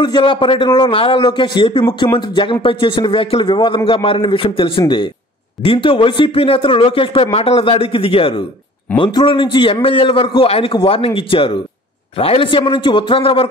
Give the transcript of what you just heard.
జిల్లా పర్యటనలో నారా లోకేష్ ఏపీ ముఖ్యమంత్రి జగన్ పై చేసిన వ్యాఖ్యలు వివాదంగా మారిన విషయం తెలిసిందే. దీంతో వైసీపీ నేతలు లోకేష్ పై మాటల దాడికి దిగారు. మంత్రుల నుంచి ఎమ్మెల్యేల వరకు ఆయనకు వార్నింగ్ ఇచ్చారు. రాయలసీమ నుంచి ఉత్తరాంధ్ర వరకు.